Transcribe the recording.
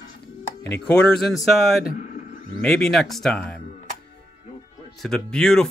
Any quarters inside? Maybe next time. To the beautiful.